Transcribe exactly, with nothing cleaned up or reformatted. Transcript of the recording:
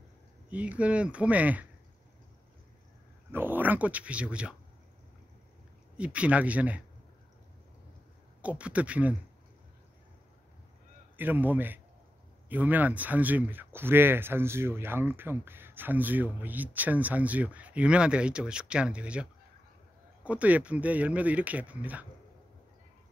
이거는 봄에 노란 꽃이 피죠, 그죠? 잎이 나기 전에 꽃부터 피는 이런 몸에 유명한 산수유입니다. 구례 산수유, 양평 산수유, 뭐 이천 산수유, 유명한 데가 있죠. 축제하는 데, 그죠? 꽃도 예쁜데 열매도 이렇게 예쁩니다.